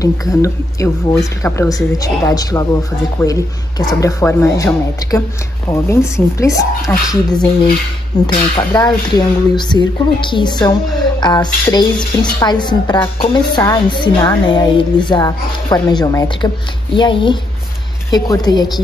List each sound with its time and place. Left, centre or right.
0.0 s a woman's voice: centre
8.3 s a woman's voice: centre